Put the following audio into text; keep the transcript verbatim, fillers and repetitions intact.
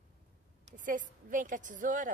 Vocês vêm com a tesoura.